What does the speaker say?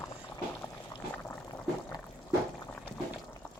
(no speech)